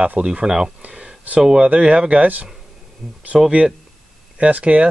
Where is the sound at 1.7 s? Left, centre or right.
Right.